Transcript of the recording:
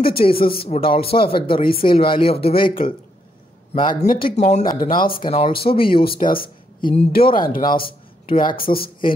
The chassis would also affect the resale value of the vehicle. Magnetic mount antennas can also be used as indoor antennas to access